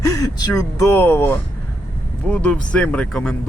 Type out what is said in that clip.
Чудово! Буду всім рекомендувати.